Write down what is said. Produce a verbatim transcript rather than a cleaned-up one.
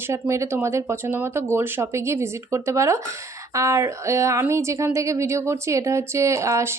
Shot মেরে তোমাদের পছন্দ মতো গোল্ড শপে গিয়ে ভিজিট করতে পারো। আর আমি যেখান থেকে ভিডিও করছি এটা হচ্ছে।